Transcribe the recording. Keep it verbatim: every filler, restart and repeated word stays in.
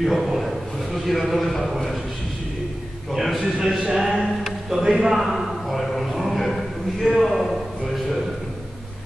Pole. To si na to nezapomene. Si, si, si. To Jak si nejsem, to bývá. Ale prosím tě. Víš, že jo. To se.